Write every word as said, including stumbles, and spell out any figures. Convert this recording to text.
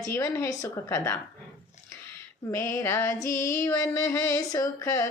जीवन है सुख का धाम। मेरा जीवन है सुख।